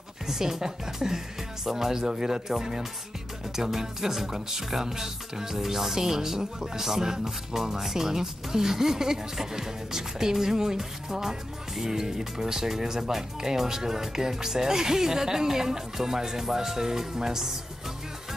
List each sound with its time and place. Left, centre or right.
0.3 s speech: centre